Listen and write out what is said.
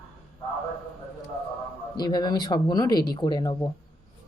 এইভাবে আমি সবগুলো রেডি করে নেব।